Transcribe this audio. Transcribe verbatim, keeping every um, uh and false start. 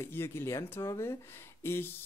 Ihr gelernt habe. Ich